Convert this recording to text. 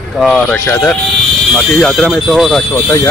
का रश है इधर, बाकी यात्रा में तो रश होता ही है।